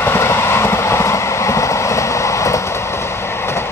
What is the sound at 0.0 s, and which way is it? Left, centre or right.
Train, left.